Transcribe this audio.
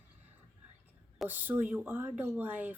Oh, so you are the wife.